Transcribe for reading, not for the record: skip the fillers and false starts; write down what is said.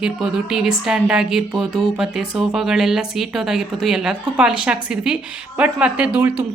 ಆಗಿರ್ಬೋದು, TV stand ಆಗಿರ್ಬೋದು, ಮತ್ತು ಸೋಫಾಗಳೆಲ್ಲ ಸೀಟೋದಾಗಿರ್ಬೋದು, ಎಲ್ಲದಕ್ಕೂ ಪಾಲಿಶ್ ಹಾಕ್ಸಿದ್ವಿ. ಬಟ್ ಮತ್ತೆ ಧೂಳು.